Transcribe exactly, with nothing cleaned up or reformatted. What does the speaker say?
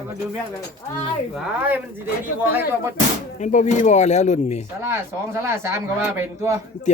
มันดูแม่งเลย ไอ้มันสิได้ดีบ่ให้ก็บ่ มันบ่มีบ่แล้วรุ่นนี้ ศาลาสองศาลาสามก็ว่าเป็นตัว